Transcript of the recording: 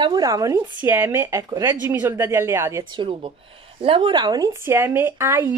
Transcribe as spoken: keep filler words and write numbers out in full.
Lavoravano insieme, ecco, reggimi i soldati alleati, Ezio Lupo, lavoravano insieme ai